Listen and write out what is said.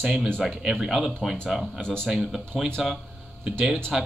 Same as like every other pointer, as I was saying that the pointer, the data type.